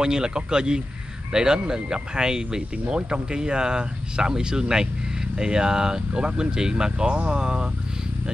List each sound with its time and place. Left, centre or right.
0.0 s speech: centre